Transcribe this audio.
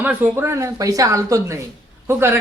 અમારો છોકરો ને પૈસા હાલતો જ નહીં. શું કરે?